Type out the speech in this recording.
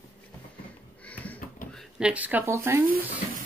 Next couple things.